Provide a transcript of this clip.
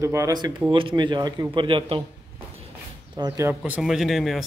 दोबारा से पोर्च में जाके ऊपर जाता हूँ ताकि आपको समझने में।